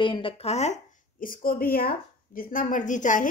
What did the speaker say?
Plane रखा है, इसको भी आप जितना मर्जी चाहे।